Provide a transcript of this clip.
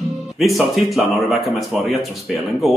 Vissa av titlarna, och det verkar mest vara retrospelen, går.